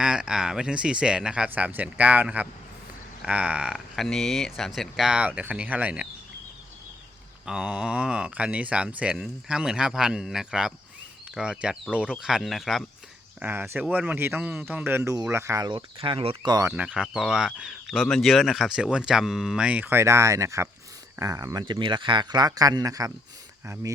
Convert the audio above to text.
ไม่ถึง400,000นะครับ390,000นะครับ คันนี้390,000เดี๋ยวคันนี้เท่าไหร่เนี่ย อ๋อ คันนี้355,000นะครับ ก็จัดโปรทุกคันนะครับ เสี่ยอ้วนบางทีต้องเดินดูราคารถข้างรถก่อนนะครับ เพราะว่ารถมันเยอะนะครับ เสี่ยอ้วนจำไม่ค่อยได้นะครับ มันจะมีราคาคละกันนะครับ มี